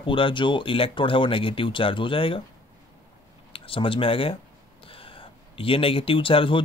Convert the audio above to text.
पूरा जो इलेक्ट्रोड है वो नेगेटिव चार्ज हो जाएगा। समझ में आ गया? ये नेगेटिव चार्ज हो।